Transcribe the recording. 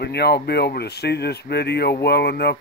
Y'all be able to see this video well enough.